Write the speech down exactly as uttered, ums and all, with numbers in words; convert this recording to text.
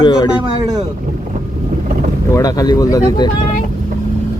वाडी. वडाखाली बोलतात इथे.